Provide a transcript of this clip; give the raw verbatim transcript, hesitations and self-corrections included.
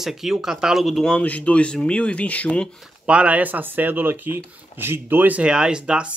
Esse aqui, o catálogo do ano de dois mil e vinte e um para essa cédula aqui de dois reais da